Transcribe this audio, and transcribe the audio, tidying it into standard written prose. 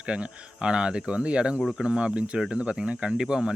இருக்காங்க. ஆனால் அதுக்கு வந்து இடம் கொடுக்கணுமா அப்படின்னு சொல்லிட்டு வந்து பார்த்தீங்கன்னா கண்டிப்பாக.